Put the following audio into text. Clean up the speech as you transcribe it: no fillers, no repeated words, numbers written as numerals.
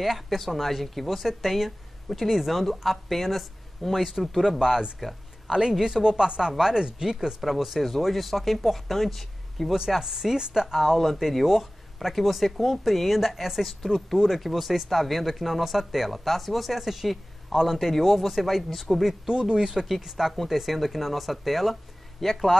Personagem que você tenha, utilizando apenas uma estrutura básica. Além disso, eu vou passar várias dicas para vocês hoje, só que é importante que você assista a aula anterior para que você compreenda essa estrutura que você está vendo aqui na nossa tela, tá? Se você assistir a aula anterior, você vai descobrir tudo isso aqui que está acontecendo aqui na nossa tela. E é claro,